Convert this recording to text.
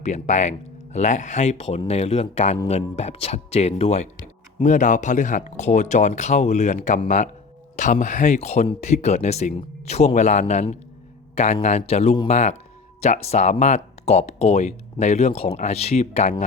เปลี่ยนแปลง และให้ผลในเรื่องการเงินแบบชัดเจนด้วย เมื่อดาวพฤหัสโคจรเข้าเรือนกัมมะทำให้คนที่เกิดในสิงห์ช่วงเวลานั้น การงานจะรุ่งมาก จะสามารถกอบโกยในเรื่องของอาชีพการงาน